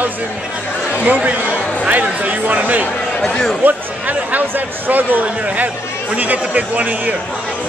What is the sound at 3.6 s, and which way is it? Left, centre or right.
Speech, right.